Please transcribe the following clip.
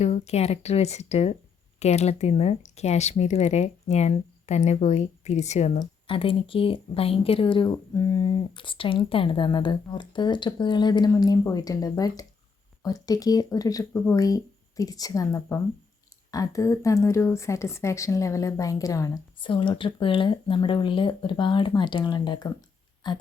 ഒരു ക്യാരക്ടർ വെച്ചിട്ട് കേരളത്തിൽ നിന്ന് കാശ്മീർ വരെ ഞാൻ തന്നെ പോയി തിരിച്ചു വന്നു. അതെനിക്ക് ഭയങ്കര ഒരു സ്ട്രെങ്ത്താണ് തന്നത്. നോർത്ത് ട്രിപ്പുകൾ ഇതിന് മുന്നേയും പോയിട്ടുണ്ട്. ബട്ട് ഒറ്റയ്ക്ക് ഒരു ട്രിപ്പ് പോയി തിരിച്ച് വന്നപ്പം അത് തന്നൊരു സാറ്റിസ്ഫാക്ഷൻ ലെവൽ ഭയങ്കരമാണ്. സോളോ ട്രിപ്പുകൾ നമ്മുടെ ഉള്ളിൽ ഒരുപാട് മാറ്റങ്ങളുണ്ടാക്കും.